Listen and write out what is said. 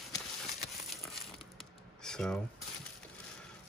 So.